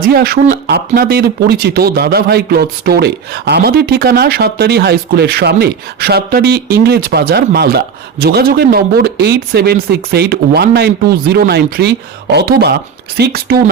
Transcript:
আজই আসুন আপনাদের পরিচিত দাদাভাই ক্লথ স্টোরে। আমাদের ঠিকানা সাতটারি হাই স্কুলের সামনে, সাতটারি ইংরেজ বাজার, মালদা। যোগাযোগের নম্বর 8768192093 অথবা 62।